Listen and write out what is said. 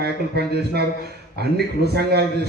నాయకులు పనిచేసినారు, అన్ని కుల సంఘాలు.